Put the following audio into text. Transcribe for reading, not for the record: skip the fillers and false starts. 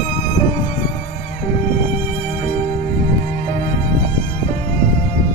(no speech)